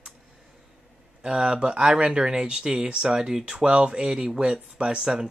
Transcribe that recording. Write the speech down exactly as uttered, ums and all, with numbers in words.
Uh, but I render in H D, so I do twelve eighty width by seven.